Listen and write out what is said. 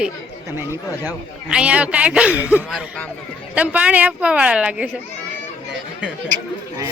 તમે નીકળો, જાઓ. અહીંયા કાંઈ તમે પાણી આપવા વાળા લાગે છે.